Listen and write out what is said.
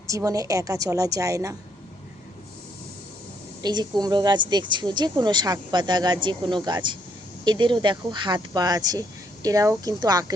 জীবনে একা চলা যায় না। এই যে কুমড়ো গাছ দেখছো, যে কোনো শাক পাতা গাছ, যে কোনো গাছ, এদেরও দেখো হাত পা আছে, এরাও কিন্তু।